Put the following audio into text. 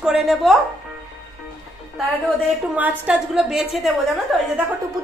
করে নেব। তার আগে ওদের একটু মাছ টাছগুলো বেছে দেবো, জানো তো। এই যে দেখো টুপু।